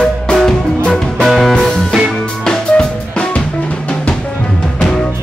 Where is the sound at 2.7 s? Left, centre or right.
Left.